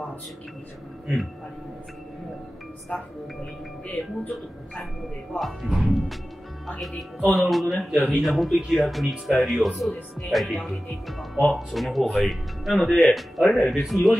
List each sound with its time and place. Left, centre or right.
2.9 s speech: centre
3.8 s speech: left
5.4 s speech: centre